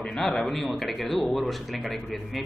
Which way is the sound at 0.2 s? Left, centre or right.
Centre.